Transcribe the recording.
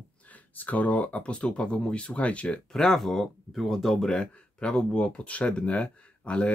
Skoro apostoł Paweł mówi, słuchajcie, prawo było dobre, prawo było potrzebne, ale